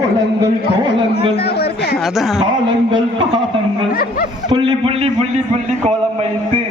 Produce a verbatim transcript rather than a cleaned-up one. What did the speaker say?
கோலங்கள் கோலங்கள். அதான். காலங்கள் காலங்கள், புள்ளி புள்ளி புள்ளி புள்ளி கோலம் வைத்து.